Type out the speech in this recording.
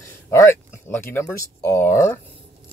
All right, lucky numbers are